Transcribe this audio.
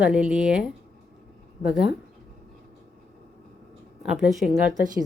आलेली आहे. बघा, आपल्या शेंगा आता.